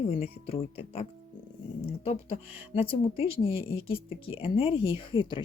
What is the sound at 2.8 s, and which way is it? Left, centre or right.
Speech, centre.